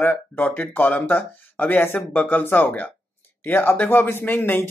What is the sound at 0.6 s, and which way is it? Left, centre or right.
Speech, left.